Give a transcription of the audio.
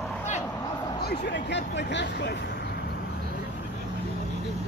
Why should I catch my catch?